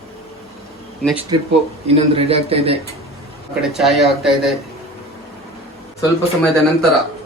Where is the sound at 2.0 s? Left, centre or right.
Centre.